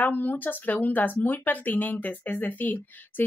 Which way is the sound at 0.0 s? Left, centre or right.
Left.